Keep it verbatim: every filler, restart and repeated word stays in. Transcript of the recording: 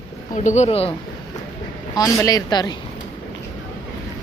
ಹುಡುಗರು ಅವನ ಬಲೆ ಇರ್ತಾವ್ರಿ.